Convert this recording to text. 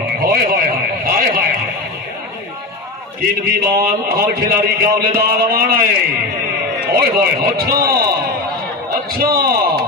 होए होए हाय हाय, कीमती बाल हर खिलाड़ी काबिलदार रवाना है। ओए होए, अच्छा अच्छा।